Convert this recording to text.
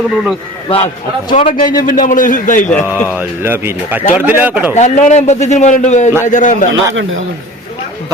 കച്ചവടം കഴിഞ്ഞ പിന്നെ നമ്മള് ഇതായില്ലേ? അല്ല, പിന്നെ കച്ചവടത്തിലാക്കട്ടോ. നല്ലോണം 85 പോലുണ്ട്, ബേജാറുണ്ട്.